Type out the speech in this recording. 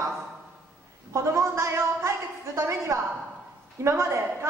この問題を解決するためには、今まで。